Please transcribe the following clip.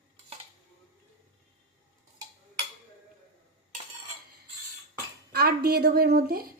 আর দিয়ে দেবো এর মধ্যে।